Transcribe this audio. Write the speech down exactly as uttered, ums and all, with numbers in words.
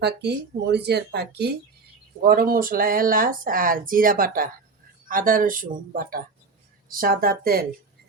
ফাঁকি, মরিচের ফাঁকি, গরম মশলা, এলাচ আর জিরা বাটা, আদা রসুন বাটা, সাদা তেল।